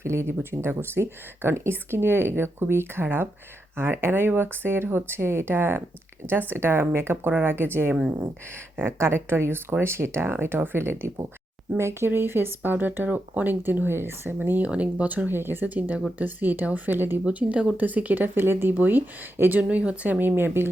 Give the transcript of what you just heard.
ফেলেই দিব চিন্তা করছি, কারণ স্কিনে এটা খুবই খারাপ। আর এনআইওয়াক্সের হচ্ছে এটা জাস্ট এটা মেকআপ করার আগে যে কারেক্টর ইউজ করে সেটা, এটাও ফেলে দিব। ম্যাকের এই ফেস পাউডারটারও অনেক দিন হয়ে গেছে, মানে অনেক বছর হয়ে গেছে, চিন্তা করতেছি এটাও ফেলে দিব। চিন্তা করতেছি কি এটা ফেলে দিবই, এই জন্যই হচ্ছে আমি।